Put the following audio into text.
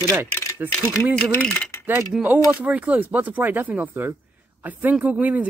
Today. There's Cool Chameleons, I believe. They're, oh, that's very close. Birds of Prey definitely not through. I think Cool Chameleons.